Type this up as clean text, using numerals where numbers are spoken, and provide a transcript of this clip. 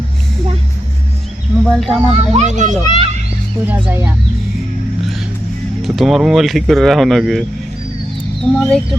মোবাইলটা আমার ভেঙে গেল কইরা যাইয়া। তো তোমার মোবাইল ঠিক করে রাখো না গে। তোমার একটু।